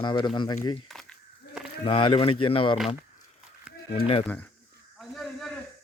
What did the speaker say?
കാണാൻ വരുന്നുണ്ടെങ്കിൽ 4 മണിക്ക് തന്നെ വരണം, മുന്നേ തന്നെ.